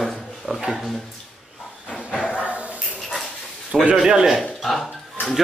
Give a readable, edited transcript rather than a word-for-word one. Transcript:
Okay. Chungjar dia le. Ha?